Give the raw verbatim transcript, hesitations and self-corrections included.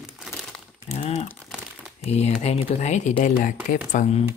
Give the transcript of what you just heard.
Đó. Thì theo như tôi thấy thì đây là cái phần.